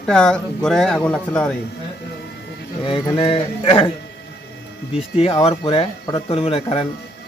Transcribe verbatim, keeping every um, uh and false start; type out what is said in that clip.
একটা ঘরে আগুন লাগছিল আর এই। এখানে বৃষ্টি হওয়ার পরে হঠাৎ করে মনে কারেন্ট।